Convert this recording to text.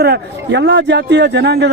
ಎಲ್ಲ ಜಾತಿಯ ಜನಾಂಗದ.